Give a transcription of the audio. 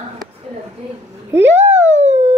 Hello.